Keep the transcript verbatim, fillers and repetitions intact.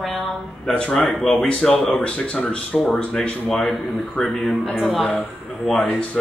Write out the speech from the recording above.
Around. That's right. Well, we sell to over six hundred stores nationwide in the Caribbean and That's a lot. uh, Hawaii. So.